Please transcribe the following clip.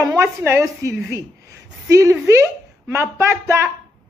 Mwasi na yo Sylvie, Sylvie Mapata.